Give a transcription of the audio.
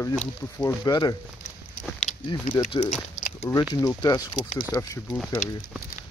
Would perform better even at the original task of the Staffordshire Bull Terrier.